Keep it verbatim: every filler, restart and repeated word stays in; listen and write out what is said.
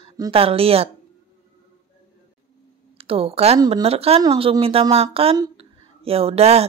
Ntar lihat. Tuh kan, bener kan langsung minta makan. Ya udah,